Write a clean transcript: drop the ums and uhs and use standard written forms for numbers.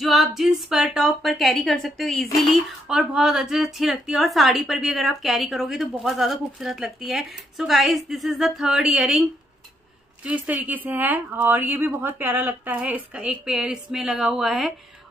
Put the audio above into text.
जो आप जींस पर, टॉप पर कैरी कर सकते हो इजीली और बहुत अच्छी लगती है। और साड़ी पर भी अगर आप कैरी करोगे तो बहुत ज़्यादा खूबसूरत लगती है। So guys, this is the third earring जो इस तरीके से है और ये भी बहुत प्यारा लगता है। इसका एक पेयर इसमें लगा हुआ है।